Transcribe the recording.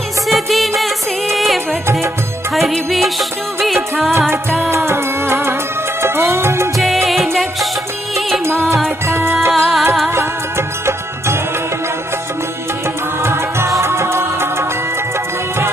इस दिन सेवत हरि विष्णु विधाता। ओम जय लक्ष्मी माता। जय लक्ष्मी माता।